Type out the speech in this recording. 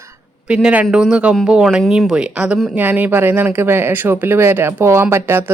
പിന്നെ 2-3 കൊമ്പ് ഉണങ്ങിയും പോയി. അതും ഞാൻ ഈ പറയുന്ന കണക്ക് ഷോപ്പിൽ പോകാൻ പറ്റാത്ത.